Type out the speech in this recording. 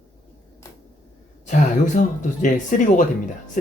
자, 여기서 또 이제 3고가 됩니다.